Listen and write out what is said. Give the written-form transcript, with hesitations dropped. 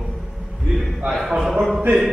Ai,